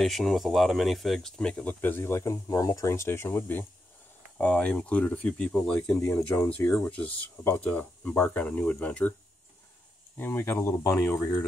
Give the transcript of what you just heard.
Station with a lot of minifigs to make it look busy like a normal train station would be. I included a few people like Indiana Jones here, which is about to embark on a new adventure. And we got a little bunny over here.